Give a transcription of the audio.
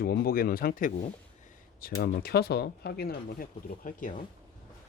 원복해 놓은 상태고, 제가 한번 켜서 확인을 한번 해 보도록 할게요.